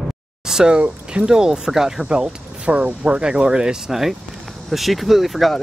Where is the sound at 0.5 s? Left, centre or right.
Centre.